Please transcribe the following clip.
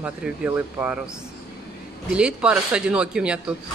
Смотрю белый парус. Белеет парус одинокий у меня тут.